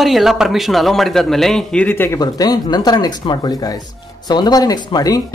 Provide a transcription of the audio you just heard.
ಎಲ್ಲ permission hello ಮಾಡಿದಾದ್ಮೇಲೆ ಈ ರೀತಿಯಾಗಿ ಬರುತ್ತೆ. ನಂತರ ನೆಕ್ಸ್ಟ್ ಮಾಡ್ಕೊಳ್ಳಿ ಗಾಯ್ಸ್. ಸೊ ಒಂದು ಬಾರಿ ನೆಕ್ಸ್ಟ್ ಮಾಡಿ.